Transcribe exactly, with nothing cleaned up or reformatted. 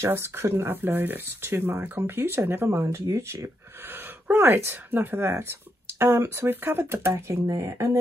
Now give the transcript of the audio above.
Just couldn't upload it to my computer, never mind YouTube. Right, enough of that. Um, so we've covered the backing there, and then